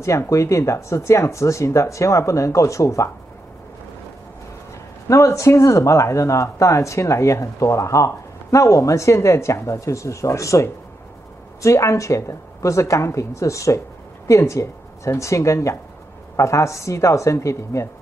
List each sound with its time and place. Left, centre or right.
0.3 s speech: left
5.0 s speech: left